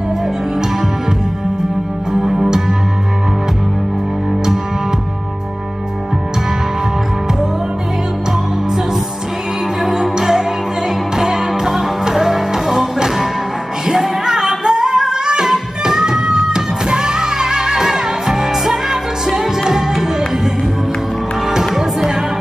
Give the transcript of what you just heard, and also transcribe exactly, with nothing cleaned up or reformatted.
I only want to see you bathing in the purple rain. Yeah, I know, I know, times, times are changing. Yes, they are.